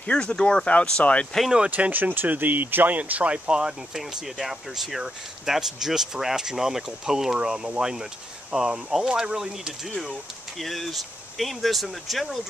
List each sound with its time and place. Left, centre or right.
0.0 s speech: centre
1.7 s speech: right; by 9.9 s centre
10.6 s speech: centre